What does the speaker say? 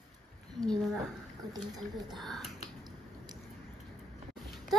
हे बघा, कटिंग चालू आहे आता.